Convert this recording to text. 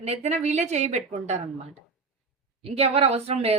నెత్తిన వీళ్ళే చేయి పెట్టుకుంటారనమాట. ఇంకెవరు అవసరం లేదు.